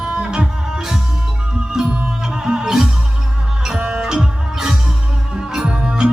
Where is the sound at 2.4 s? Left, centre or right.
Centre.